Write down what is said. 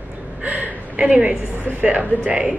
Anyways, this is the fit of the day.